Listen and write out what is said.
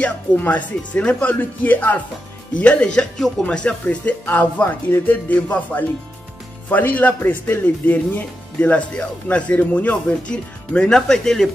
A commencé, ce n'est pas lui qui est alpha. Il y a les gens qui ont commencé à prester avant, il était devant Fally. Fally l'a presté le dernier de la cérémonie ouverture, mais il n'a pas été le